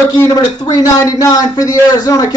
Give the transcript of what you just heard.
Rookie number 399 for the Arizona.